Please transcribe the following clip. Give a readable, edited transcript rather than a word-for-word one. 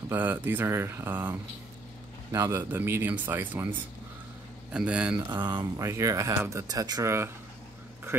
But these are now the medium-sized ones. And then right here I have the Tetra.